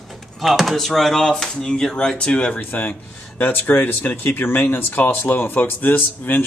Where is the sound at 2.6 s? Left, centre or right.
Left.